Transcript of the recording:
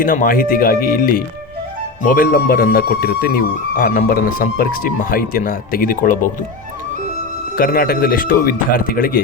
ಹೆಚ್ಚಿನ ಮಾಹಿತಿಗಾಗಿ ಇಲ್ಲಿ ಮೊಬೈಲ್ ನಂಬರನ್ನು ಕೊಟ್ಟಿರುತ್ತೆ. ನೀವು ಆ ನಂಬರನ್ನು ಸಂಪರ್ಕಿಸಿ ಮಾಹಿತಿಯನ್ನು ತೆಗೆದುಕೊಳ್ಳಬಹುದು. ಕರ್ನಾಟಕದಲ್ಲಿ ಎಷ್ಟೋ ವಿದ್ಯಾರ್ಥಿಗಳಿಗೆ.